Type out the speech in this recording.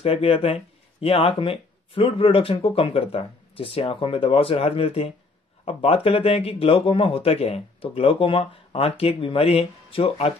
Prescribe किया जाता है। यह आंख में फ्लूइड प्रोडक्शन को कम करता है, जिससे आंखों में दबाव से राहत मिलती है। अब बात कर लेते हैं कि ग्लाउकोमा होता क्या है। तो ग्लाउकोमा आंख की एक बीमारी है जो आपकी।